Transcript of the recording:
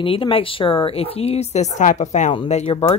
You need to make sure if you use this type of fountain that your bird